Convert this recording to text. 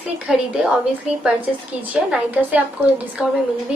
खरीदे, obviously purchase कीजिए। नायका से आपको डिस्काउंट में मिल भी।